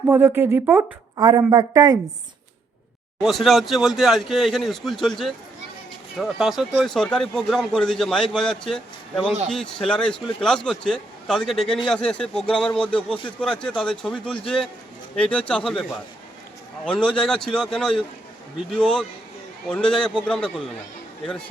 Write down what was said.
মোদকের report, Arambagh Times. ও সেটা হচ্ছে বলতে আজকে এখানে স্কুল চলছে, তা সত্ত্বেও ওই সরকারি প্রোগ্রাম করে দিয়েছে, মাইক বাজাচ্ছে এবং কি ছেলেরা স্কুলে ক্লাস করছে তাদেরকে ডেকে নিয়ে আসে, সেই প্রোগ্রামের মধ্যে উপস্থিত করাচ্ছে, তাদের ছবি তুলছে। এইটা হচ্ছে আসল ব্যাপার। অন্য জায়গা ছিল, কেন বিডিও অন্য জায়গায় প্রোগ্রামটা করলো না এখানে?